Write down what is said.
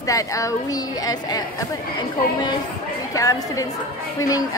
That we as apa, e-commerce KLM students women.